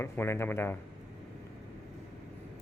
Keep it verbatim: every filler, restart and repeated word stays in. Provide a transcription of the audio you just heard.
หัวแลนธรรมดา